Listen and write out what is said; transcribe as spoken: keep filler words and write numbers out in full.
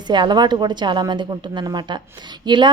అలవాటు కూడా చాలామందికి ఉంటుందన్నమాట. ఇలా.